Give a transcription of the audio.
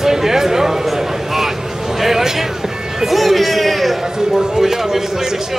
Yeah, no? Hot. Yeah, you like it? Oh, yeah! Oh, yeah, I'm gonna play the show.